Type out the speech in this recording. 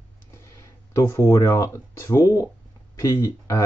Då får jag 2 pi.